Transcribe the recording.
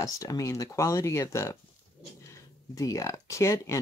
I mean, the quality of the kit and